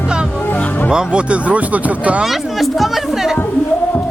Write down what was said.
Вам бути зручно чортами? Звісно, ми ж тако можемо ходити.